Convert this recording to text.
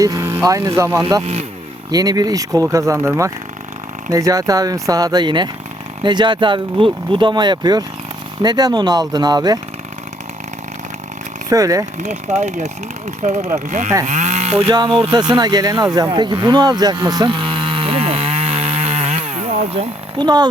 Aynı zamanda yeni bir iş kolu kazandırmak. Necati abim sahada yine. Necati abi bu budama yapıyor. Neden onu aldın abi? Söyle. Güneş daha iyi gelsin. Uçlarda bırakacağım. He. Ocağın ortasına geleni alacağım. He. Peki bunu alacak mısın? Bunu mu? Bunu alacağım. Bunu al.